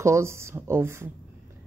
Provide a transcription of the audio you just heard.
Cause of.